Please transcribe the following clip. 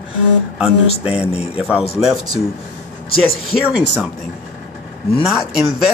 Understanding. If I was left to just hearing something, not investing.